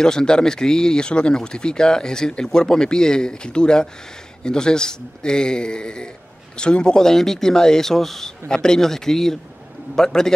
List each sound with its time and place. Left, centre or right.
0.0 s speech: centre